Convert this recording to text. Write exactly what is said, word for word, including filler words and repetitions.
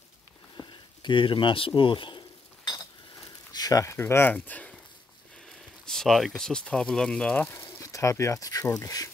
Qeyri-məsul, şəhərvənd, saygısız tapılanda təbiəti korlar.